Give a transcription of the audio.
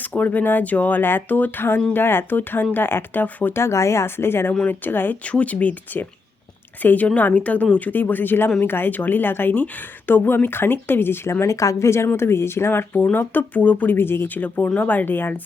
করবে না, জল এত ঠান্ডা, এত ঠান্ডা, একটা ফোঁটা গায়ে আসলে যেন মনে হচ্ছে গায়ে ছুঁচ বিঁধছে। সেই জন্য আমি তো একদম উঁচুতেই বসেছিলাম, আমি গায়ে জলই লাগাইনি, তবু আমি খানিকটা ভিজেছিলাম, মানে কাক ভেজার মতো ভিজেছিলাম। আর প্রণব তো পুরোপুরি ভিজে গেছিলো, প্রণব আর রেয়াংশ।